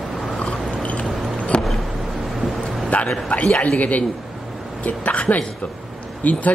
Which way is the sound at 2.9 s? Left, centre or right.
Left.